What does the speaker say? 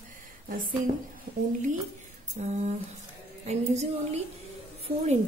Seen only, I'm using only 4 ingredients.